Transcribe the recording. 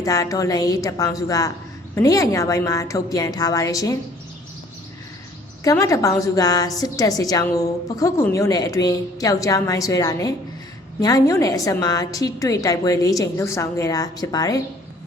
တော်လှန်ရေးတပ်ပေါင်းစုကမနေ့ကညပိုင်းမှာထုတ်ပြန်ထားပါတယ်ရှင်။ကမ္မတပ်ပေါင်းစုကစစ်တပ်စစ်ကြောင်းကိုပခုက္ကူမြို့နယ်အတွင်းပျောက်ကြားမိုင်းဆွဲတာနဲ့မြိုင်မြို့နယ်အစပ်မှာထိတွေ့တိုက်ပွဲ၄ကြိမ်လှုပ်ဆောင်ခဲ့တာဖြစ်ပါတယ်။